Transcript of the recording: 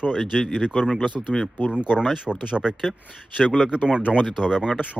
এই যে রিকোয়ারমেন্টগুলো তুমি পূরণ করো নাই শর্ত সাপেক্ষে, সেগুলোকে তোমার জমা দিতে হবে এবং একটা।